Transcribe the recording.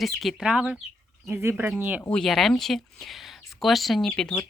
Гірські трави зібрані у Яремчі, скошені, підготовлені.